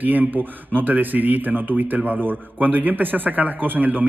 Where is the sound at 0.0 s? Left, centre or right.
Right.